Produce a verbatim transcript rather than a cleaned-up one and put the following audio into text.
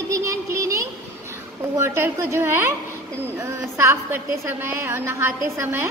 And cleaning, water को जो है साफ करते समय और नहाते समय।